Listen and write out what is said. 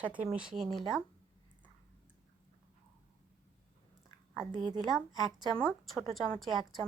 সাথে মিশিয়ে নিলাম। আর দিয়ে দিলাম 1 চামচ, ছোটো চামচে 1 চামচ।